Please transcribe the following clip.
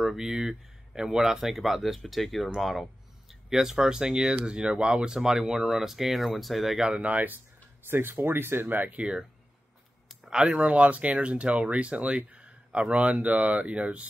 Review and what I think about this particular model. I guess first thing is, you know, why would somebody want to run a scanner when, say, they got a nice 640 sitting back here? I didn't run a lot of scanners until recently. I run, you know,